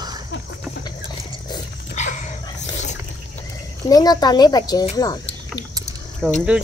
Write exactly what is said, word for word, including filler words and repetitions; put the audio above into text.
Nên nó ta lấy bà chế rồi. Rồi.